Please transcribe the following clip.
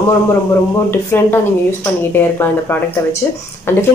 ரொம்ப ரொம்ப ரொம்ப ரொம்ப டிஃப்ரெண்ட்டாக நீங்கள் யூஸ் பண்ணிக்கிட்டே இருக்கலாம் இந்த ப்ராடக்ட்டை வச்சு. And different.